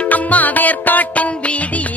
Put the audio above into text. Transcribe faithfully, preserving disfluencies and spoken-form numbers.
அம்மா வேற்காட்டின் வீதி.